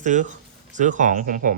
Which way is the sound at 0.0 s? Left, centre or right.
Right.